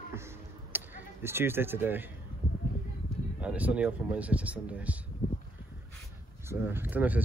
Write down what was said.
It's Tuesday today, and it's only open Wednesday to Sundays. So I don't know if there's